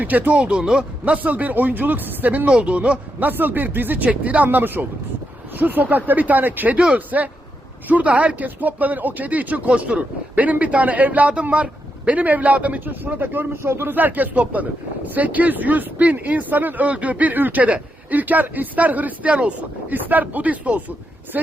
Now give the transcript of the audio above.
Şirketi olduğunu, nasıl bir oyunculuk sisteminin olduğunu, nasıl bir dizi çektiğini anlamış oldunuz. Şu sokakta bir tane kedi ölse şurada herkes toplanır, o kedi için koşturur. Benim bir tane evladım var. Benim evladım için şurada görmüş olduğunuz herkes toplanır. 800 bin insanın öldüğü bir ülkede İlker ister Hristiyan olsun, ister Budist olsun.